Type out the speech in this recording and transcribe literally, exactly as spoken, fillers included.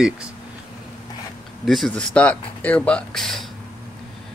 This is the stock airbox.